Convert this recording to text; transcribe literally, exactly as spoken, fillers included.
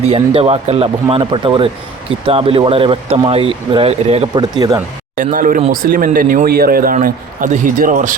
ഇത് എന്റെ വാക്കല്ല, ബഹുമാനപ്പെട്ടവർ കിതാബിൽ വളരെ വ്യക്തമായി രേഖപ്പെടുത്തിയതാണ്. എന്നാൽ ഒരു മുസ്ലിമിന്റെ ന്യൂ ഇയർ ഏതാണ്? അത് ഹിജ്റ വർഷം.